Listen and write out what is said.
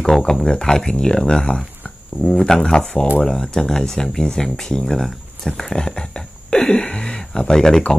個咁嘅太平洋啦嚇，烏燈黑火噶啦，真係成片成片噶啦，真係。阿伯而家你講。